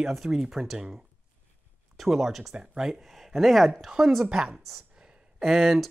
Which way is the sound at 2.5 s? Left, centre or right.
Centre.